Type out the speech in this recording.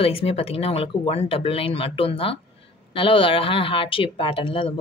ப்ரைஸுமே பார்த்தீங்கன்னா உங்களுக்கு 199 மட்டும்தான். நல்லா ஒரு அழகான ஹார்ட் ஷேப் பேட்டர்னில் ரொம்ப.